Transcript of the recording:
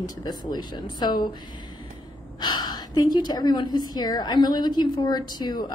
To the solution. So thank you to everyone who's here. I'm really looking forward to